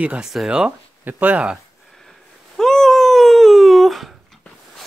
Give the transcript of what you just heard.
갔어요? 예뻐야. 우!